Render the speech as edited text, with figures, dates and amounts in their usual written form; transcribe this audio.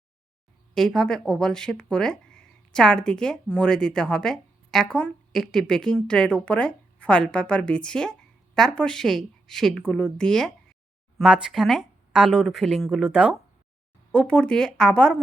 এইভাবে oval shape করে চারদিকে মুড়ে দিতে হবে। এখন একটি বেকিং ট্রের উপরে ফয়েল পেপার বিছিয়ে তারপর সেই শিটগুলো দিয়ে মাঝখানে আলুর ফিলিংগুলো দাও। উপর দিয়ে আবার।